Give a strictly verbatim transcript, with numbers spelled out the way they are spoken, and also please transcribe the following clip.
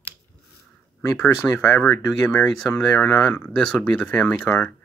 Me personally, if I ever do get married someday or not, this would be the family car.